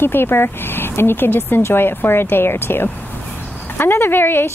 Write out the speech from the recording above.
Paper, and you can just enjoy it for a day or two. Another variation.